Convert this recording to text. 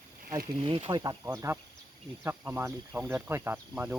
ไอ้กิ่งนี้ค่อยตัดก่อนครับ อีกสักประมาณอีก2 เดือนค่อยตัดมาดู